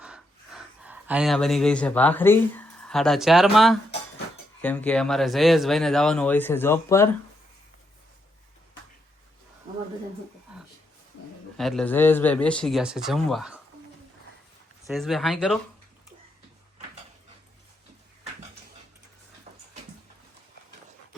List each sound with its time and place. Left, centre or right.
0.0 s speech: centre
11.5 s speech: centre
14.8 s speech: centre
19.5 s a sound: centre